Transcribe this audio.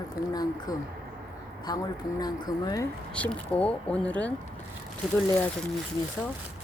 복랑금, 방울복랑금을 심고 오늘은 두들레아 종류 중에서